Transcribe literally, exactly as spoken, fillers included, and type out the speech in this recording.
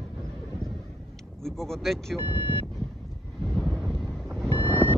Muy poco techo.